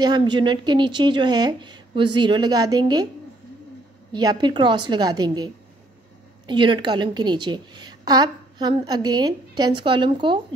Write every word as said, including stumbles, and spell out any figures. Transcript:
हम यूनिट के नीचे जो है वो ज़ीरो लगा देंगे या फिर क्रॉस लगा देंगे यूनिट कॉलम के नीचे। अब हम again tens column को।